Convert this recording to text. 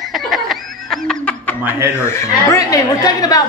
My head hurts. Brittany, we're thinking about.